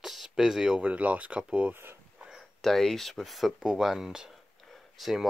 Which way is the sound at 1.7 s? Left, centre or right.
Right.